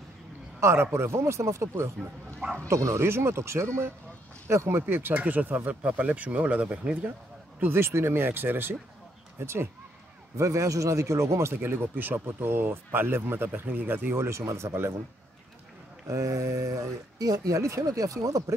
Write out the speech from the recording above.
Άρα πορευόμαστε με αυτό που έχουμε. Το γνωρίζουμε, το ξέρουμε. Έχουμε πει εξ αρχής ότι θα παλέψουμε όλα τα παιχνίδια. Του Δίστου είναι μια εξαίρεση. Έτσι. Βέβαια, ίσως να δικαιολογούμαστε και λίγο πίσω από το παλεύουμε τα παιχνίδια, γιατί όλες οι ομάδες θα παλεύουν. Η αλήθεια είναι ότι αυτή η ομάδα πρέπει.